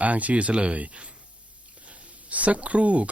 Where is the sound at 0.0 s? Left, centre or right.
Right.